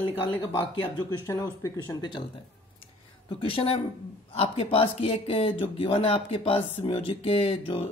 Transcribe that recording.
निकालने का। बाकी आप जो क्वेश्चन है उस पर क्वेश्चन पे चलता है। तो क्वेश्चन है आपके पास कि एक जो गिवन है आपके पास म्यूजिक के जो।